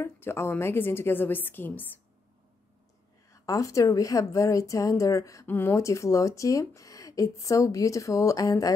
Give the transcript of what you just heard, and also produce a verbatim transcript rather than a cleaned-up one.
To our magazine together with schemes. After we have very tender motif Lottie. It's so beautiful and I